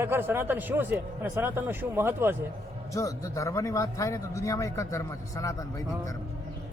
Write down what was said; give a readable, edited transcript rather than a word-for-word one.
ખરેખર સનાતન શું છે અને સનાતનનું શું મહત્વ છે? જો ધર્મની વાત થાય ને તો દુનિયામાં એક જ ધર્મ છે, સનાતન વૈદિક ધર્મ.